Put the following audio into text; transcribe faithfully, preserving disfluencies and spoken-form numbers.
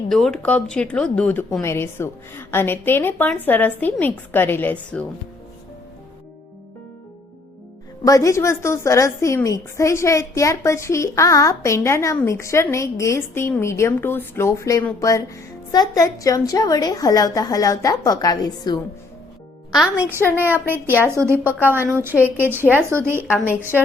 દોઢ કપ જેટલું દૂધ ઉમેરીશું અને તેને પણ સરસથી મિક્સ કરી લેશું. બધી જ વસ્તુ સરસથી મિક્સ થઈ જાય ત્યાર પછી આ પેંડાના મિક્સચરને ગેસની medium two slow flame ઉપર સતત ચમચા વડે હલાવતા હલાવતા પકાવીશું. આ મિક્સચરને આપણે ત્યાં સુધી પકાવવાનું છે કે જ્યાં સુધી આ મિક્સચર